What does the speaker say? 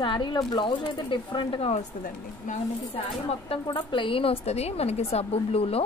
శారీలో బ్లౌజ్ అయితే డిఫరెంట్గా వస్తుందండి. మనకి శారీ మొత్తం కూడా ప్లెయిన్ వస్తుంది మనకి సబ్బు బ్లూలో.